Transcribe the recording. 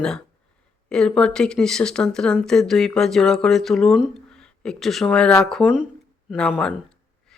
না। এরপর ঠিক নিঃশ্বাস টানতে টানতে দুই পা জোড়া করে তুলুন, একটু সময় রাখুন, নামান।